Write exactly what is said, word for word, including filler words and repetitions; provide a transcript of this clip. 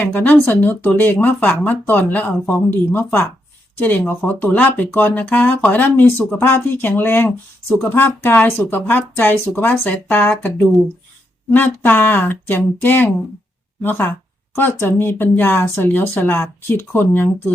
งก็นำเสนอตัวเลขมาฝากมาตอนและเอาของดีมาฝาก เจ๊แดงก็ขอตัวลาไปก่อนนะคะ ขอให้ท่านมีสุขภาพที่แข็งแรง สุขภาพกาย สุขภาพใจ สุขภาพสายตากระดูก หน้าตา แจ่มแจ้ง เนาะค่ะ ก็จะมีปัญญาเฉลียวฉลาดคิดค้นหยังเกิด